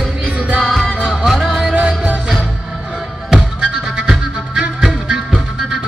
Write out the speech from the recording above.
Víz utána arany rajta.